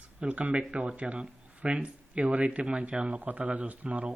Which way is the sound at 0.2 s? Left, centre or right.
Right.